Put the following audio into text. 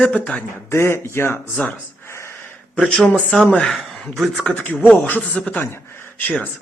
Це питання, де я зараз? Причому саме ви такі: "Воу, що це за питання?" Ще раз.